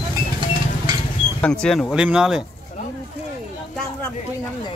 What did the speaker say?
Tang chia nu, a lim na le? Lim khi, tang ram pui nam nei.